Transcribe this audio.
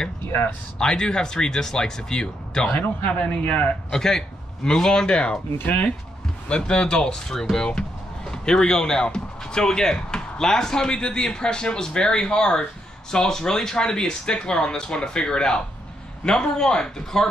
Yes. I do have 3 dislikes if you don't. I don't have any yet. Okay, move on down. Okay. Let the adults through, Will. Here we go now. So again, last time we did the impression, it was very hard. So I was really trying to be a stickler on this one to figure it out. Number 1, the car.